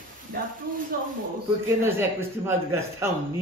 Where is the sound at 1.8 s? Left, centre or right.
Centre.